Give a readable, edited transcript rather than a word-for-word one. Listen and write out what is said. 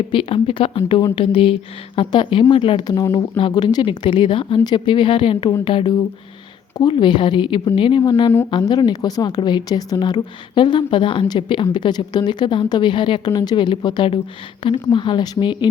చెప్పి అంబిక అంటూ ఉంటుంది. అత్త ఏం మాట్లాడుతున్నావు నువ్వు, నా గురించి నీకు తెలియదా అని చెప్పి విహారి అంటూ ఉంటాడు. కూల్ విహారీ, ఇప్పుడు నేనేమన్నాను, అందరూ నీకోసం అక్కడ వెయిట్ చేస్తున్నారు, వెళ్దాం పదా అని చెప్పి అంబిక చెప్తుంది. ఇక దాంతో విహారీ అక్కడి నుంచి వెళ్ళిపోతాడు. కనక మహాలక్ష్మి.